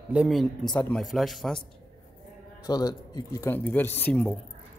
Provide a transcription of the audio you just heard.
Let me insert my flash first so that it can be very simple.